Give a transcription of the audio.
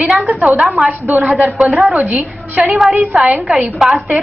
दिनांक 14 मार्च 2015 रोजी शनिवारी सायंकाळी 5 ते